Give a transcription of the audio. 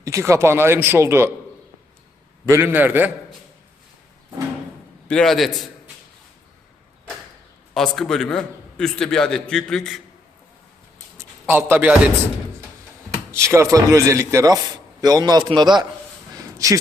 İki kapağını ayırmış olduğu bölümlerde bir adet askı bölümü, üstte bir adet yüklük, altta bir adet çıkartılabilir özellikle raf ve onun altında da çift.